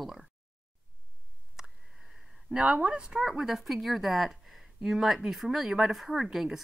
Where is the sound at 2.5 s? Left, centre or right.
Right.